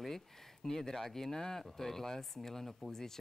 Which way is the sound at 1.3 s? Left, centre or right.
Left.